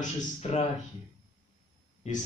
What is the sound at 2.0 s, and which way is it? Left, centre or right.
Speech, left.